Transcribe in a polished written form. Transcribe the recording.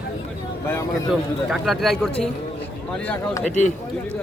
কিন্তু কাঁকড়া ট্রাই করছি। এটি।